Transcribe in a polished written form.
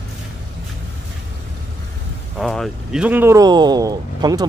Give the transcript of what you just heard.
아, 이 정도로 방청.